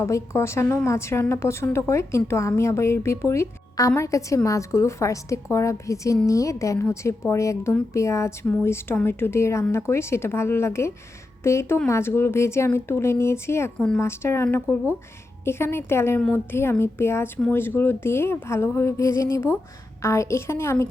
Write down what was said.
সবাই কষানো মাছ রান্না পছন্দ করে, কিন্তু আমি আবার এর বিপরীত। আমার কাছে মাছগুলো ফার্স্টে কড়া ভেজে নিয়ে দেন হচ্ছে পরে একদম পেঁয়াজ, মরিচ, টমেটো দিয়ে রান্না করি, সেটা ভালো লাগে। তো এই তো মাছগুলো ভেজে আমি তুলে নিয়েছি। এখন মাছটা রান্না করব। এখানে তেলের মধ্যে আমি পেঁয়াজ মরিচগুলো দিয়ে ভালোভাবে ভেজে নিব। আর এখানে আমি